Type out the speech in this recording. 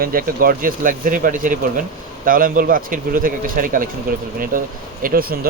যে একটা gorgeous luxury পাটি শাড়ি পরবেন, তাহলে আমি বলবো আজকের ভিডিও থেকে একটা শাড়ি কালেকশন করে ফেলবেন। এটাও সুন্দর।